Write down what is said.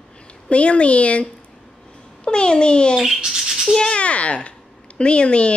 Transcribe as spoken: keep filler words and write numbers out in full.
Lin Lin. Lin Lin. Yeah. Lin Lin.